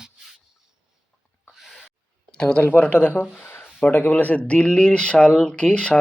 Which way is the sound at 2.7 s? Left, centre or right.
Left.